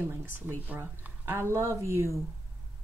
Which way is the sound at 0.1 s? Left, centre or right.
Right.